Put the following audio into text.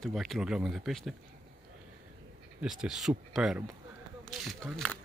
Câteva kilograme de pește. Este superb. Superb.